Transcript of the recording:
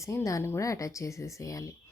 దాన్ని కూడా అటాచ్ చేసేసేయాలి.